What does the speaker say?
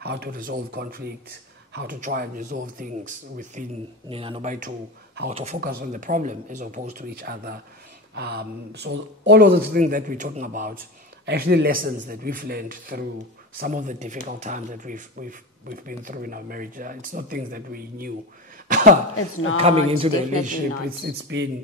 How to resolve conflict, how to try and resolve things within nina nobayi-two, how to focus on the problem as opposed to each other. So all of those things that we're talking about are actually lessons that we've learned through some of the difficult times that we've been through in our marriage. It's not things that we knew It's not, coming into the relationship. Not. It's been.